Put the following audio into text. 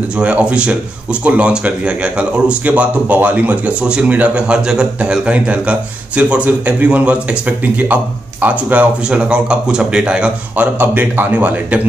जो है ऑफिशियल, उसको लॉन्च कर दिया गया कल। और उसके बाद तो बवाल ही मच गया सोशल मीडिया पे, हर जगह तहलका ही तहलका। सिर्फ और सिर्फ everyone was expecting कि अब आ चुका है ऑफिशियल अकाउंट, अब कुछ अपडेट आएगा और अब अपडेट आने वाला है।